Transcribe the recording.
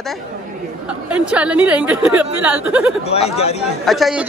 इंशाअल्लाह नहीं रहेंगे फिलहाल तो। दुआएं जारी हैं। अच्छा, ये।